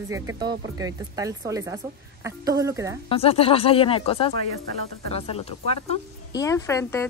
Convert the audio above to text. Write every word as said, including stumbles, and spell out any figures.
Decía que todo porque ahorita está el solezazo a todo lo que da. Nuestra terraza llena de cosas. Por allá está la otra terraza del otro cuarto. Y enfrente